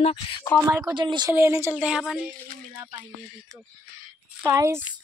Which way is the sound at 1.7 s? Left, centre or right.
Centre.